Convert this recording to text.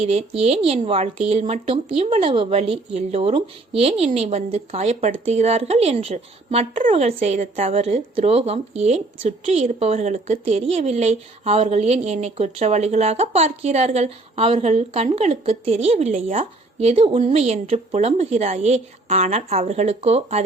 ஏன் என் வாழ்க்கையில் மட்டும் இவ்வளவு வலி? எல்லோரும் ஏன் என்னை வந்து காயப்படுத்துகிறார்கள் என்று. மற்றவர்கள் செய்த தவறு, துரோகம் ஏன் சுற்றி இருப்பவர்களுக்கு தெரியவில்லை? அவர்கள் ஏன் என்னை குற்றவாளிகளாக பார்க்கிறார்கள்? அவர்கள் கண்களுக்கு தெரியவில்லையா எது உண்மை என்று புலம்புகிறாயே? ஆனால் அவர்களுக்கோ அது.